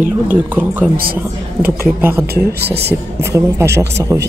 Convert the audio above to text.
Des lots de gants comme ça, donc par deux, ça c'est vraiment pas cher, ça revient.